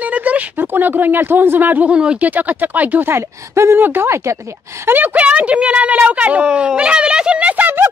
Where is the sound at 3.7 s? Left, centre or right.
Right.